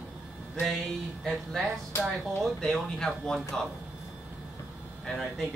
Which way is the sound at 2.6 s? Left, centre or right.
Centre.